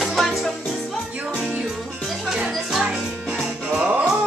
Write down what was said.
One from this one? You. This one from this one. Oh.